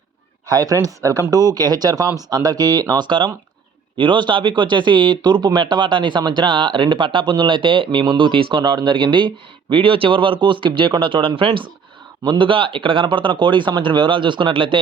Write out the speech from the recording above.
Hi friends, welcome to KHR farms. అందరికీ నమస్కారం. ఈరోజు టాపిక్ వచ్చేసి తూర్పు మెట్టవాటానికి సంబంధించిన రెండు పట్టాపుంజులను అయితే మీ ముందుకు తీసుకొని రావడం జరిగింది. వీడియో చివరి వరకు స్కిప్ చేయకుండా చూడండి ఫ్రెండ్స్. ముందుగా ఇక్కడ కనపడుతున్న కోడికి సంబంధించిన వివరాలు చూసుకున్నట్లయితే.